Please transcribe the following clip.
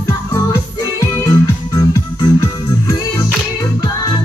За усіх. Вишиванка.